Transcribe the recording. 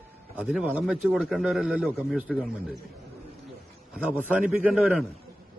അതിന് വളം വെച്ച് കൊടുക്കേണ്ടവരല്ലല്ലോ കമ്മ്യൂണിസ്റ്റ് ഗവൺമെന്റ്, അത് അവസാനിപ്പിക്കേണ്ടവരാണ്.